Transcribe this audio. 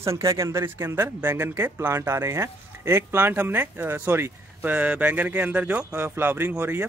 संख्या के अंदर इसके अंदर बैंगन के प्लांट आ रहे हैं। एक प्लांट हमने बैंगन के अंदर जो फ्लावरिंग हो रही है।